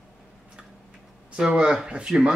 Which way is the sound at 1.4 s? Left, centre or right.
Centre.